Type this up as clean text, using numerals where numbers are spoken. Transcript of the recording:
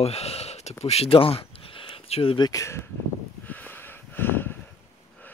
To push it down. It's really big.